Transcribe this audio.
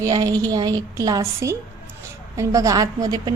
आहे, ही आहे क्लासी. आणि बघा, आतमध्ये पण.